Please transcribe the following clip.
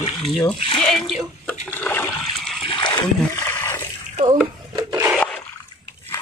Iyo. Di, ay, hindi oh. Ito oh.